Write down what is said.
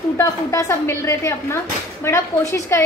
टूटा फूटा सब मिल रहे थे अपना, बट अब कोशिश करें।